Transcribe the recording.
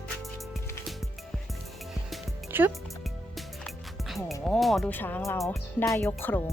ชึบ โห ดูช้างเราได้ยกโขลง